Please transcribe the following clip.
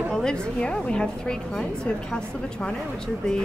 Olives here, we have three kinds. We have Castelvetrano, which are the